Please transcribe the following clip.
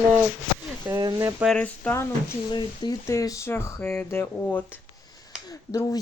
Не перестануть летіти шахеди. От. Друзі.